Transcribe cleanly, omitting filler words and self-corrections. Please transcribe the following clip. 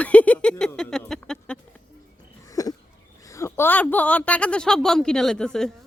ওর টাকাতে সব বম কিনে লাইতেছে।